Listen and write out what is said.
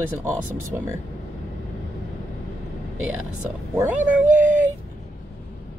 He's an awesome swimmer. Yeah, so we're on our way.